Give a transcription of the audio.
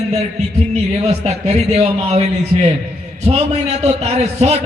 અંદર ટિફિનની વ્યવસ્થા કરી દેવામાં આવેલી છે. 6 મહિના તો તારે 100.